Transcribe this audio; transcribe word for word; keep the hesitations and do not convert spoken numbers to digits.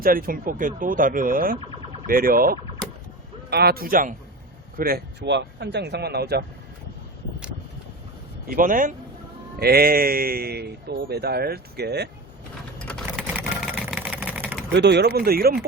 짜리 좀비 뽑기의 또 다른 매력. 아, 두 장. 그래, 좋아. 한 장 이상만 나오자. 이번엔 에이, 또 메달 두 개. 그래도 여러분들 이런